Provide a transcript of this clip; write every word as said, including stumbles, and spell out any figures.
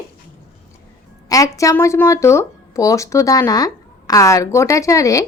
এক চামচ মতো পোস্ত দানা আর গোটা চারে।